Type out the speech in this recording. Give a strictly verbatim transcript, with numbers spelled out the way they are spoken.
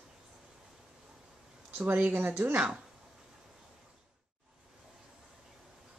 So what are you gonna do now?